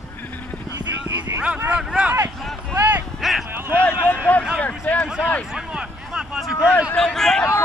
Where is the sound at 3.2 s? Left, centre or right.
Centre.